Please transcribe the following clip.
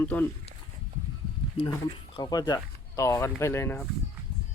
ต้น นะครับเขาก็จะต่อกันไปเลยนะครับ